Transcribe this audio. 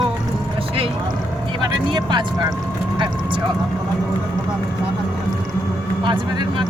সেই এবারে নিয়ে পাঁচবার যাওয়া, পাঁচবারের মাথায়।